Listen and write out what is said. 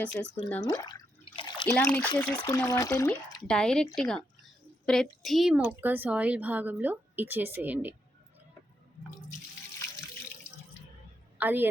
చేసేసుకుందాము. ఇలా మిక్స్ చేసేసుకున్న వాటర్ని డైరెక్ట్గా ప్రతి మొక్క సాయిల్ భాగంలో ఇచ్చేసేయండి. అది.